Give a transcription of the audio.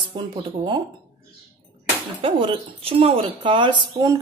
Spoon போட்டுக்குவோம். இப்போ சும்மா ஒரு 1/4 ஸ்பூன்.